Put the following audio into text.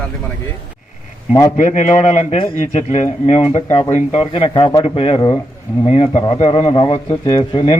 మనకి మా పేరు నిలబడాలంటే ఈ చెట్లే. మేమంతా ఇంతవరకు నాకు కాపాడిపోయారు. మీ తర్వాత ఎవరైనా రావచ్చు, చేయొచ్చు. నేను.